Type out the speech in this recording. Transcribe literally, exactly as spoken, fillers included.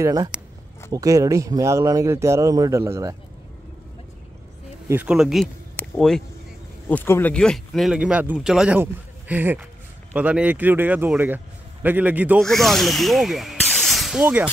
रहना। Okay ready, मैं आग लाने के लिए तैयार हूँ, मुझे डर लग रहा है। इसको लगी, ओए उसको भी लगी, ओए नहीं लगी, मैं दूर चला जाऊँ। पता नहीं एक ही उड़ेगा दो उड़ेगा। लगी लगी, दो को तो आग लगी। हो गया हो गया।